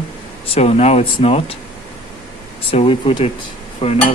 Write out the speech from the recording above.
So now it's not. So we put it for another.